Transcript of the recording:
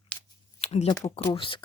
Для Покровська.